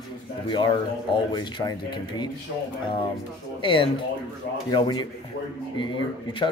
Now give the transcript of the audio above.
We are always trying to compete. And, you know, when you try